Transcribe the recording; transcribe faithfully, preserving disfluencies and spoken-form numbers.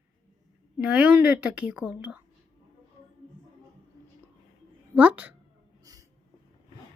Ne on dört dakika oldu? What?